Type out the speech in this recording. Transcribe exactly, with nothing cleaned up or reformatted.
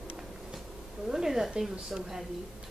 No wonder that thing was so heavy.